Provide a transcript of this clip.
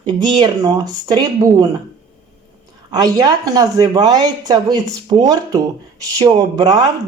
Вірно, стрибун. А як називається вид спорту, що обрав